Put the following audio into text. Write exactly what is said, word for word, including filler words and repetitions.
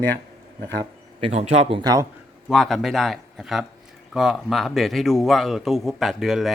เนี่ยนะครับ เป็นของชอบของเขาว่ากันไม่ได้นะครับ ก็มาอัปเดตให้ดูว่าเออตู้ครบ แปด เดือนแล้ว